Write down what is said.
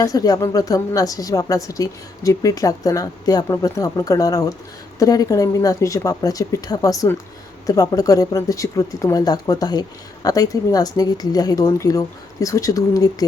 त्यासाठी आपण प्रथम नाचणीच्या पापडासाठी जे पीठ लागतं ना ते आपण प्रथम करणार आहोत. तर या ठिकाणी मी नाचणीच्या पापडाच्या पिठापासून तर पापड करेपर्यंतची कृती तुम्हाला दाखवत आहे. आता इथे मी नाचणी घेतलेली आहे 2 किलो, ती स्वच्छ धुवून घेतली.